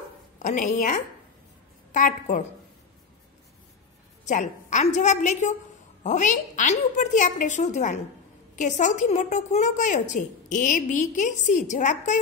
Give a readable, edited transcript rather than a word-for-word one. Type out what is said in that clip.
અને અહીંયા કાટકોણ. ચાલો, આમ જવાબ લખ્યો. હવે આની ઉપરથી આપણે શોધવાનું કે સૌથી મોટો ખૂણો કયો છે, એ, બી કે સી? જવાબ કયો?